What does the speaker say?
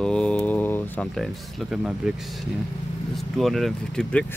So sometimes look at my bricks, yeah, just 250 bricks.